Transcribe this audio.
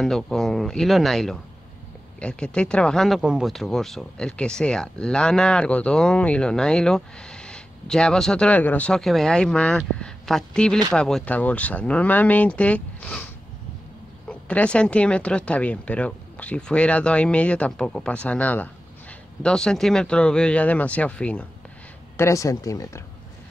Con hilo nylon, el que estéis trabajando con vuestro bolso, el que sea lana, algodón, hilo nylon, ya vosotros el grosor que veáis más factible para vuestra bolsa. Normalmente 3 centímetros está bien, pero si fuera 2,5 tampoco pasa nada. 2 centímetros lo veo ya demasiado fino. 3 centímetros.